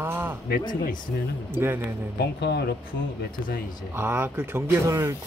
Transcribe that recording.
매트가 있으면은 네네네. 벙커, 러프, 매트 사이 이제 아, 그 경계선을.